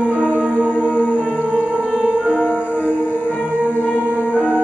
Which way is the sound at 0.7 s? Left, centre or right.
Left.